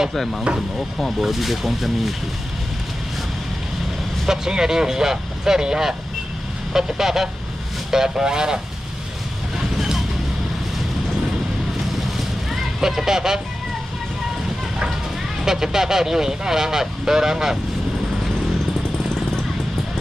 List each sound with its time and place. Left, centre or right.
0.1 s speech: centre
4.3 s speech: centre
9.8 s vehicle: centre
12.4 s vehicle: centre
15.4 s speech: centre